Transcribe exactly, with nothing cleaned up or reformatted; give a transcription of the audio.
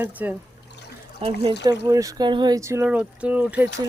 আছে। আর মেঘটা পরিষ্কার হয়েছিল, রোদ্দুর উঠেছিল।